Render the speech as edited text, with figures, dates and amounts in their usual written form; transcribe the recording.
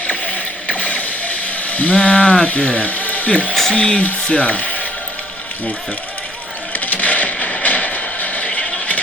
Нате, печіться. О, все.